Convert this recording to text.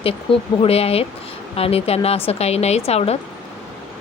ते खूप भोळे आहेत आणि त्यांना असं काही नाहीच आवडत.